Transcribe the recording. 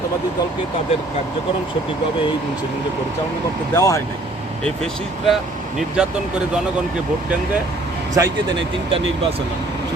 জাতীয়তাবাদী দলকে তাদের কার্যক্রম সঠিকভাবে এই মুন্সিগঞ্জে পরিচালনা করতে দেওয়া হয় নাই। এই ফেসিস্টরা নির্যাতন করে জনগণকে ভোট কেন্দ্রে যাইতে দেয় নাই তিনটা নির্বাচনে।